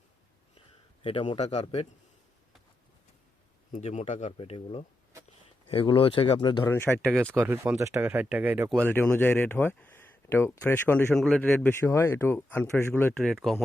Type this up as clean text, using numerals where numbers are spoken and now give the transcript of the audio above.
এটা মোটা কার্পেট, যে মোটা কার্পেট এগুলো হচ্ছে কি আপনার ধরেন 60 টাকা স্কোয়ার ফিট, 50 টাকা, 60 টাকা, এটা কোয়ালিটি অনুযায়ী রেট হয়। এটা ফ্রেশ কন্ডিশনগুলো রেট বেশি হয়, একটু আনফ্রেশগুলো একটু রেট কম হয়।